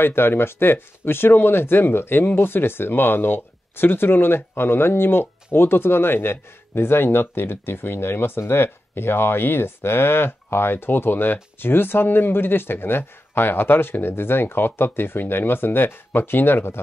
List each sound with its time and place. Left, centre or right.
0.0 s speech: left